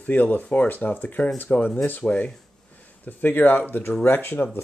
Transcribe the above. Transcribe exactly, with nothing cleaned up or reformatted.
Feel the force. Now, if the current's going this way, to figure out the direction of the